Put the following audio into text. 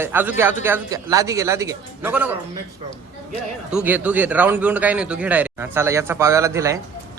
अजून घे, अजून घे, अजून घे. लादी घे, लादी घे. नको नको, तू घे, तू घे. राऊंड बिऊंड काही नाही, तू घे डायरेक्ट. चला, याचा पाव्याला दिलाय.